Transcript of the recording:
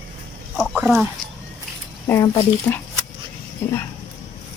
Okra. Meron pa dito. Yan na.